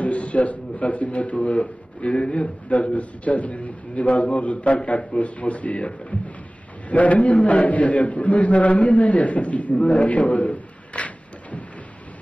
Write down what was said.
Сейчас мы хотим этого или нет, даже сейчас невозможно так, как вы сможете ехать. Равнинная местность. Мы же на равнинной местности. Ну, я говорю.